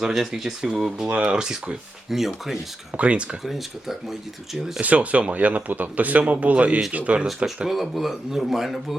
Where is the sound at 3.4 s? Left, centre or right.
Centre.